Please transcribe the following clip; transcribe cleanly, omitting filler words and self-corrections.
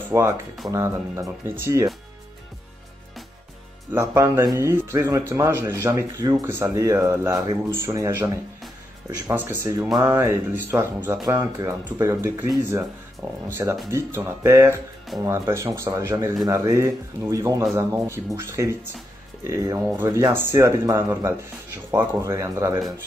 Foi qu'on a dans notre métier. La pandémie, très honnêtement, je n'ai jamais cru que ça allait la révolutionner à jamais. Je pense que c'est humain et l'histoire nous apprend qu'en toute période de crise, on s'adapte vite, on a peur, on a l'impression que ça va jamais redémarrer. Nous vivons dans un monde qui bouge très vite et on revient assez rapidement à la normale. Je crois qu'on reviendra vers une